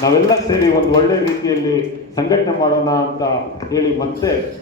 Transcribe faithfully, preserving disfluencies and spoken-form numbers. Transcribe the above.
ನಾವೆಲ್ಲ ಸೇರಿ ಒಂದು ಒಳ್ಳೆ ರೀತಿಯಲ್ಲಿ ಸಂಘಟನೆ ಮಾಡೋಣ ಅಂತ ಹೇಳಿ ಮತ್ತೆ.